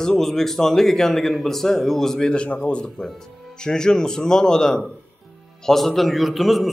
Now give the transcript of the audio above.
Sizni o'zbekistonlik ekanligini bilsa, o'zbeklar shunaqa o'zi deb qo'yadi. Shuning uchun musulmon odam, xosatan yurtimiz.